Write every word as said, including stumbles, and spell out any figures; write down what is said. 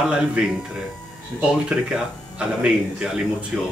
Al ventre, Sì, oltre che alla mente, alle emozioni.